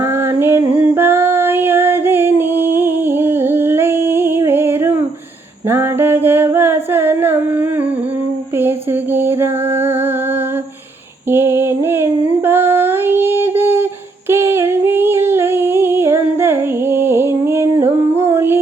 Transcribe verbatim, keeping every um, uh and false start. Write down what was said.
நான் என்பாய் அது நீ இல்லை, வெறும் நாடக வசனம் பேசுகிறாய். ஏன் என்பாய் இது கேள்வி இல்லை, அந்த ஏன் என்னும் ஒலி.